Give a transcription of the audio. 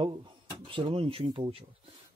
Все равно ничего не получилось.